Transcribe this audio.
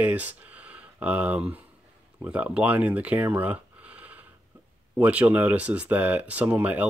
Case, without blinding the camera, what you'll notice is that some of my